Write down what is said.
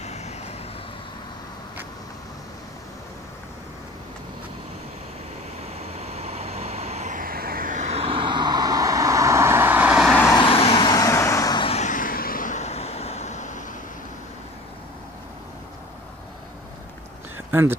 And the